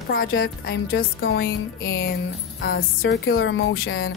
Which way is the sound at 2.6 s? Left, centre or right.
Left.